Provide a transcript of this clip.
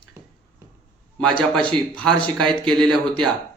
माझ्यापाशी फार शिकायत केलेल्या होत्या.